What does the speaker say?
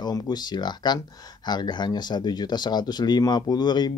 Omku, silahkan. Harga hanya 1.150.000.